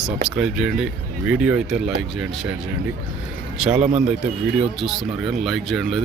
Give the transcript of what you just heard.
Subscribe చేయండి, video అయితే like చేయండి, షేర్ చేయండి. చాలామంది అయితే వీడియో చూస్తున్నారు కానీ లైక్ చేయడం లేదు.